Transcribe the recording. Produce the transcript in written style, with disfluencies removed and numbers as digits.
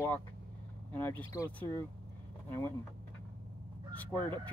Walk, and I just go through and I went and squared up.